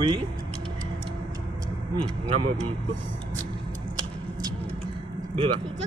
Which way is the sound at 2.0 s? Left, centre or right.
Right.